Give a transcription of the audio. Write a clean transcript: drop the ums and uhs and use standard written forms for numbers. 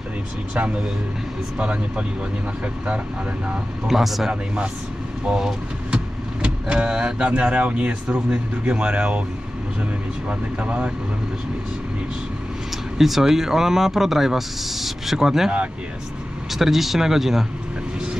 Czyli przeliczamy spalanie paliwa nie na hektar, ale na tonę zebranej masy, bo dany areał nie jest równy drugiemu areałowi. Możemy mieć ładny kawałek, możemy też mieć mniejszy. I co? I ona ma ProDrive'a przykładnie? Tak jest. 40 na godzinę. 40.